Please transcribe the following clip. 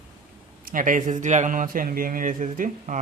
একটা এসএসডি লাগানো আছে, এনভিএমইর এসএসডি।